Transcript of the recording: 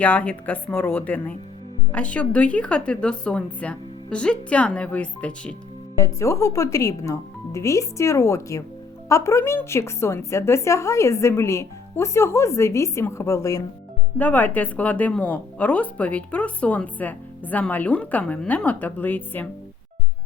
Ягідка смородини. А щоб доїхати до сонця, життя не вистачить. Для цього потрібно 200 років, а промінчик сонця досягає землі усього за 8 хвилин. Давайте складемо розповідь про сонце за малюнками в мнемотаблиці.